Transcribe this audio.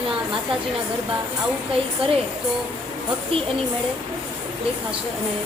માતાજીના ગરબા આવું કંઈ કરે તો ભક્તિ એની મેળે દેખાશે અને.